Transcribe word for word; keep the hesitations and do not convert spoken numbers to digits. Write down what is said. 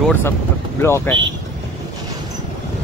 Road सब block है।